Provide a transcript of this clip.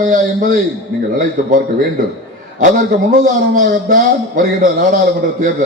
என்பதை நீங்கள் நினைத்து பார்க்க வேண்டும். அதற்கு முன்னுதாரணமாகத்தான் வருகின்ற நாடாளுமன்ற தேர்தல்.